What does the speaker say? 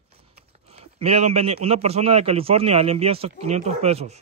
Mire, don Benny, una persona de California le envía estos 500 pesos.